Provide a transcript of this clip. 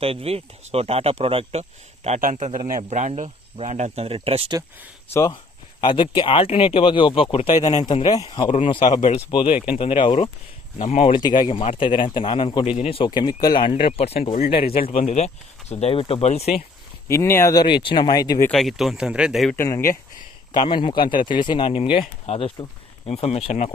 ಇದ್ವಿ. So Tata product, Tata ಅಂತಂದ್ರೆ brand, brand ಅಂತಂದರೆ ಟ್ರಸ್ಟ್. ಸೊ ಅದಕ್ಕೆ ಆಲ್ಟರ್ನೇಟಿವ್ ಆಗಿ ಒಬ್ಬ ಕೊಡ್ತಾ ಇದ್ದಾನೆ ಅಂತಂದರೆ ಅವರನ್ನು ಸಹ ಬೆಳೆಸ್ಬೋದು. ಯಾಕೆಂತಂದರೆ ಅವರು ನಮ್ಮ ಒಳಿತಿಗಾಗಿ ಮಾಡ್ತಾ ಇದ್ದಾರೆ ಅಂತ ನಾನು ಅಂದ್ಕೊಂಡಿದ್ದೀನಿ. ಸೊ ಕೆಮಿಕಲ್ 100% ಒಳ್ಳೆ ರಿಸಲ್ಟ್ ಬಂದಿದೆ. ಸೊ ದಯವಿಟ್ಟು ಬಳಸಿ. ಇನ್ನೇ ಯಾವ್ದಾದ್ರು ಹೆಚ್ಚಿನ ಮಾಹಿತಿ ಬೇಕಾಗಿತ್ತು ಅಂತಂದರೆ ದಯವಿಟ್ಟು ನನಗೆ ಕಾಮೆಂಟ್ ಮುಖಾಂತರ ತಿಳಿಸಿ. ನಾನು ನಿಮಗೆ ಆದಷ್ಟು ಇನ್ಫಾರ್ಮೇಷನ್ನ.